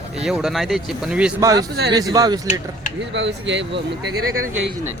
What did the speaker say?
एवढं नाही द्यायची, पण 20 22 20 22 लिटर. 20 22 घ्याय, मग त्या गिऱ्हाईकाने घ्यायची नाही.